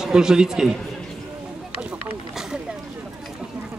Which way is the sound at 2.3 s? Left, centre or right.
Centre.